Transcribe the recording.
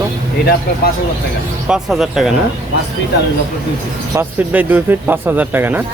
এটা আপনার 5000 টাকা। 5000 টাকা না? 5 ফিট আর আপনার 2 fit. 5 feet by 2 fit 5000 টাকা না?